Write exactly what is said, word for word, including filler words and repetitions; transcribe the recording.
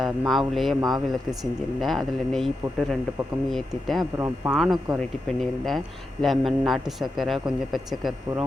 மாவுலேயே மாவிளக்கு செஞ்சுருந்தேன். அதில் நெய் போட்டு ரெண்டு பக்கமும் ஏற்றிட்டேன். அப்புறம் பானகம் ரெடி பண்ணியிருந்தேன். லெமன், நாட்டு சர்க்கரை, கொஞ்சம் பச்சை கற்பூரம்.